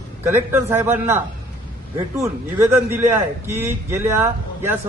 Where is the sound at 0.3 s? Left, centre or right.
Centre.